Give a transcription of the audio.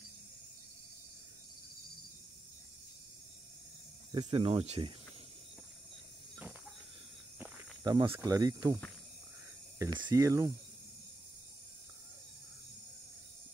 Esta noche está más clarito el cielo.